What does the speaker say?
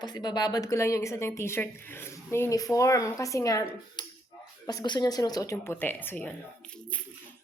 Tapos ibababad ko lang yung isa niyang t-shirt na uniform. Kasi nga, mas gusto niyang sinusuot yung puti. So, yun.